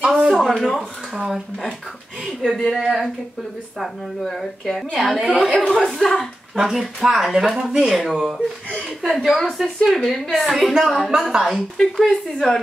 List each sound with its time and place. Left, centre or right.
0.0 s a sound: right
0.3 s a woman's voice: centre
2.5 s speech: centre
2.8 s speech: centre
4.3 s speech: centre
5.0 s speech: centre
5.7 s speech: centre
6.5 s speech: centre
8.7 s a woman's voice: centre
11.8 s a woman's voice: centre